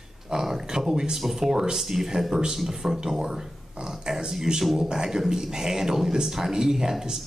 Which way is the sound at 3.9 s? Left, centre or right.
Centre.